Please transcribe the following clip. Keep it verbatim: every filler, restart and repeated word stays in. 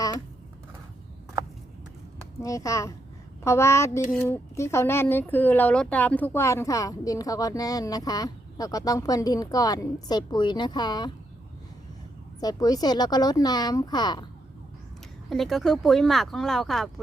นี่ค่ะ เพราะว่าดินที่เขาแน่นนี่คือเรารดน้ำทุกวันค่ะ ดินเขาก็แน่นนะคะ เราก็ต้องพรวนดินก่อนใส่ปุ๋ยนะคะ ใส่ปุ๋ยเสร็จแล้วก็รดน้ำค่ะ อันนี้ก็คือปุ๋ยหมักของเราค่ะ